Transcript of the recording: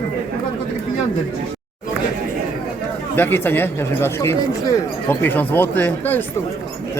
Tylko takie pieniądze liczysz. W jakiej cenie jarząbeczki? Po 50 zł. Ten stówka.